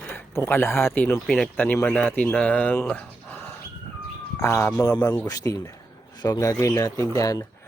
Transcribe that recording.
Itong kalahati ng pinagtaniman natin ng mga mangosteen. So, ang gagawin natin dyan,